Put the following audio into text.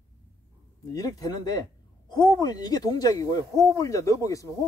이렇게 되는데, 호흡을, 이게 동작이고요. 호흡을 이제 넣어보겠습니다.